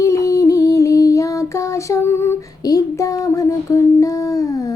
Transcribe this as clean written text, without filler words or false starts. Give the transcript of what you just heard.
నీలి నీలి ఆకాశం ఇద్దామనుకున్నా.